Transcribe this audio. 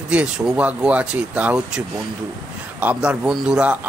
যে সৌভাগ্য আছে তা হচ্ছে বন্ধু। আপনার বন্ধুরা।